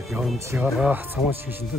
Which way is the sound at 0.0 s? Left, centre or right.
Centre.